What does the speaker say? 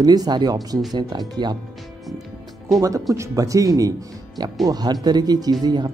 इतने सारे ऑप्शंस हैं ताकि आपको मतलब कुछ बचे ही नहीं, कि आपको हर तरह की चीज़ें यहाँ।